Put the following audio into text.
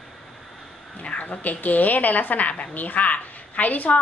นี่นะคะก็เก๋ๆในลักษณะแบบนี้ค่ะ ใครที่ชอบ